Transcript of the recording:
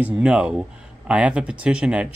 No. I have a petition at.